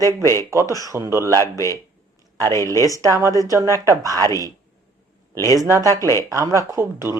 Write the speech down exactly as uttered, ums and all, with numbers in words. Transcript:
দেখবে কত সুন্দর লাগবে। আর এই লেজটা আমাদের জন্য একটা ভারী, লেজ না থাকলে আমরা খুব।